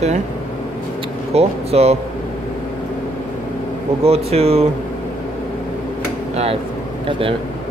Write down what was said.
There. Cool. So we'll go to, all right, god damn it.